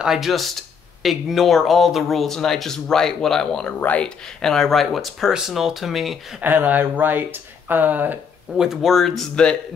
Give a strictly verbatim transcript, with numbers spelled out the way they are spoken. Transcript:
I just ignore all the rules and I just write what I want to write, and I write what's personal to me, and I write uh, with words that